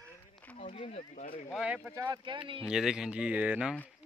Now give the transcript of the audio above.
ये देखें जी, ये ना।